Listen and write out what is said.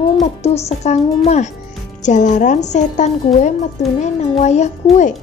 Metu sekang omah, jalaran setan kuwe metune nang wayah kuwe.